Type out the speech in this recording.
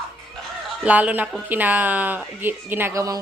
Lalo na kung ginagawang